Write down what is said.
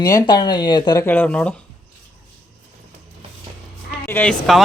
ಏನು ತಗೊಂಡು ಥರ ಕೇಳೋರು ನೋಡು. ಗೈಸ್.